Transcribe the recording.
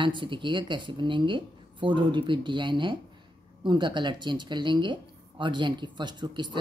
ध्यान से देखिएगा कैसे बनेंगे। 4 रो रिपीट डिजाइन है। उनका कलर चेंज कर लेंगे और डिजाइन की फर्स्ट रो किस तरह।